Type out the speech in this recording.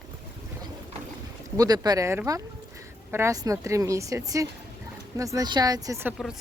Буде перерва. Раз на 3 місяці назначається ця процедура.